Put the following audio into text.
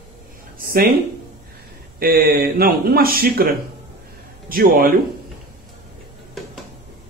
Uma xícara de óleo.